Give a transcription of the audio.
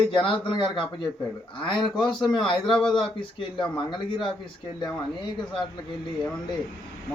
జనార్దన్ గారికి అప్పచెప్పాడు. ఆయన కోసం మేము హైదరాబాద్ ఆఫీస్కి వెళ్ళాం, మంగళగిరి ఆఫీస్కి వెళ్ళాము, అనేక సార్లకి వెళ్ళి ఏమండి.